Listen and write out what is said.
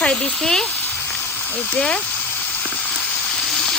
দিছি, এই যে।